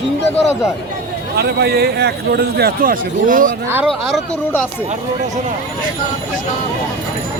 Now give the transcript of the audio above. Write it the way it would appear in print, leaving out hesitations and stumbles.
চিন্তা করা যায়। আরে ভাই, এই এক রোডে যদি এত আসে, আরো আরো তো রোড আছে। আর রোড আছে না।